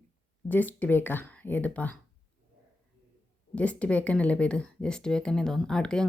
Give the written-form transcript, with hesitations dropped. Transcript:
Just ബേക്കാ ഏതിപ്പാ just ബേക്കന്നല്ലേ ഇത്, just ബേക്കന്നെ തോന്നുന്നു. ആടക്ക്.